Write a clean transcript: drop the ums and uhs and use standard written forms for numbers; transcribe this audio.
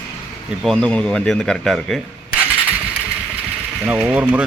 இப்போ வந்து உங்களுக்கு வண்டி வந்து கரெக்டாக இருக்குது. ஏன்னா ஒவ்வொரு முறை.